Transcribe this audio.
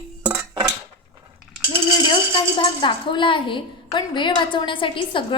मी व्हिडिओत काही भाग दाखवला आहे, पण वेळ वाचवण्यासाठी सगळं.